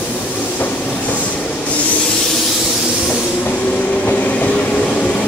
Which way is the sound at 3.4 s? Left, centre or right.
Left.